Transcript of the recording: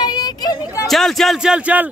चल चल चल चल।